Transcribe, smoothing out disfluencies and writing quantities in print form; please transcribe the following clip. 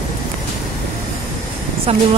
Sambil.